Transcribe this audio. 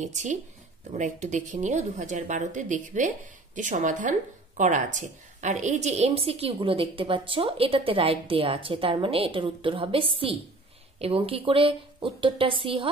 নিয়েছি, তোমরা একটু দেখে নিও, 2012-তে দেখবে যে সমাধান করা আছে। আর এই যে এমসিকিউ গুলো দেখতে পাচ্ছ, এটাতে রাইট দেওয়া আছে, তার মানে এটার উত্তর হবে সি। এবং কি করে উত্তরটা সি হয়?